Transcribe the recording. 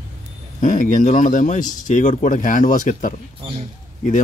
గింజలు ఉన్నదేమో చేయి కడుక్కోవడానికి హ్యాండ్ వాష్కి ఇస్తారు. ఇదే.